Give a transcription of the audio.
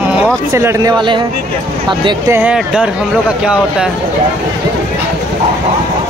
मौत से लड़ने वाले हैं। अब देखते हैं डर हम लोग का क्या होता है।